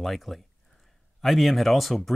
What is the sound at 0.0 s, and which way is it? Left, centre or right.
Speech, centre.